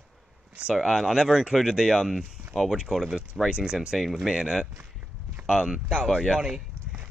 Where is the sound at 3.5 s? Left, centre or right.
Centre.